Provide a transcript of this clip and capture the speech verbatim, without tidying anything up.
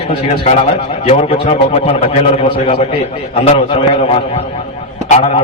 Serious ఆడాలి. ఎవరికి వచ్చినా బహుమతి మన బద్వేలు వస్తుంది కాబట్టి అందరూ సమయంగా ఆడాలని.